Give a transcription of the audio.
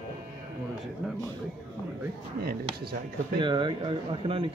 Or is it? No, it might be. It might be. Yeah, it looks as though it could be. Yeah, I can only.